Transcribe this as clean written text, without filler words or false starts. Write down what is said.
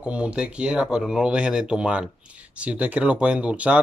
Como usted quiera, pero no lo deje de tomar. Si usted quiere lo puede endulzar.